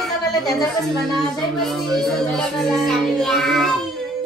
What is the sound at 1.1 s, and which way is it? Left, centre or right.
Speech, centre.